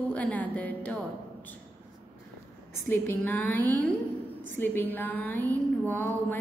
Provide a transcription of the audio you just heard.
Another dot. Sleeping line, sleeping line. Wow, my